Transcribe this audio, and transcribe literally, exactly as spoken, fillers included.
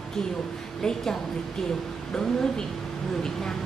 Kiều lấy chồng Việt kiều đối với Việt, người Việt Nam.